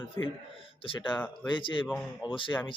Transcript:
Field, তো সেটা হয়েছে এবং অবশ্যই আমি।